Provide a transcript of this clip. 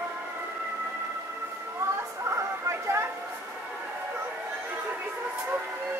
Awesome, right, Jack? It's gonna be so spooky.